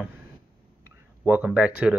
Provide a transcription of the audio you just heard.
Welcome back to the